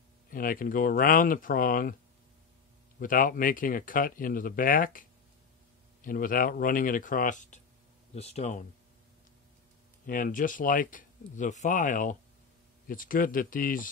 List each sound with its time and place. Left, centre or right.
0.3 s speech: left
3.0 s speech: left
6.0 s speech: left
10.0 s speech: left